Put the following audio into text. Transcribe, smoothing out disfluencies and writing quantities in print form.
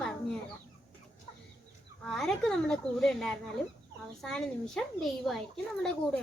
പറഞ്ഞുതരാം. ആരൊക്കെ നമ്മുടെ കൂടെ ഉണ്ടായിരുന്നാലും അവസാന നിമിഷം ദൈവമായിരിക്കും നമ്മുടെ കൂടെ.